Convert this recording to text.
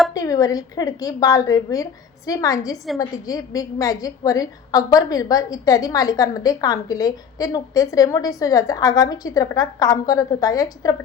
टीव्हीवरील खिडकी, बालवीर, श्रीमानजी श्रीमतीजी, बिग मॅजिकवरील अकबर बिरबल इत्यादी मालिकांमध्ये काम केले. ते नुकतेच रेमो डिसोजाच्या आगामी चित्रपटात काम करत होता. या चित्रपटात.